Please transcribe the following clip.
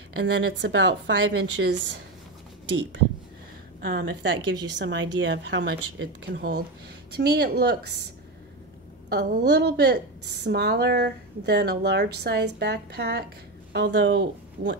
And then it's about 5 inches deep, if that gives you some idea of how much it can hold. To me, it looks a little bit smaller than a large size backpack, although